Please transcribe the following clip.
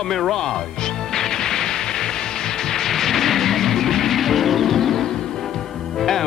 Mirage.